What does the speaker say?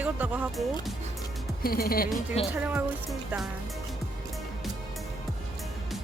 찍었다고 하고 저희는 지금 촬영하고 있습니다.